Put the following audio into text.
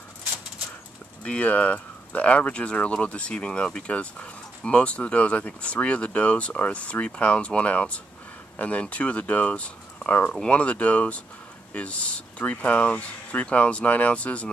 The averages are a little deceiving though, because most of the does, I think 3 of the does are 3 pounds 1 ounce, and then 2 of the does are, one of the does is 3 pounds 9 ounces, and